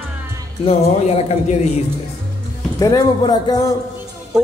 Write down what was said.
No, ya la cantidad dijiste. Tenemos por acá.